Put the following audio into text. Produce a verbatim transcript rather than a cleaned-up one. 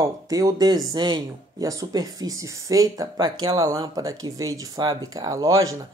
Ter o desenho e a superfície feita para aquela lâmpada que veio de fábrica halógena.